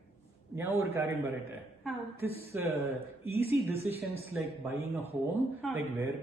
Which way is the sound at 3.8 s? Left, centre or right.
Right.